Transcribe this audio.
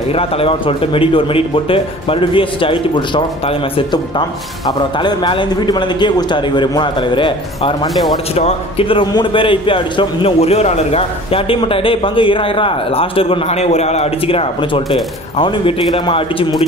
இரா தலைவான்னு சொல்லிட்டு மெடிட்டு ஒரு மெடிட்டு போட்டு மறுபடியும் விஎஸ் அழுத்தி பிடிச்சிட்டோம். தலைவன் செத்து விட்டான். அப்புறம் தலைவர் மேலேருந்து வீட்டு மேலேருந்து கீழே குடிச்சிட்டாரு இவர் மூணாவது தலைவர். அவர் மண்டையை உடச்சிட்டோம். கிட்டத்தட்ட 3 பேரை இப்போ அடிச்சிட்டோம். இன்னும் ஒரே ஒரு ஆள் இருக்கான். என் டீம் டே பங்கு இரா இரா லாஸ்ட் இருக்கும் நானே ஒரே ஆளை அடிச்சுக்கிறேன் அப்படின்னு சொல்லிட்டு அவனும் வெற்றிகரமாக அடிச்சு.